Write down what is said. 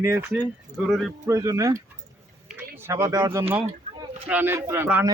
নিয়েছি জরুরি প্রয়োজনে সেবা দেওয়ার জন্য। প্রাণের প্রাণ। প্রাণের।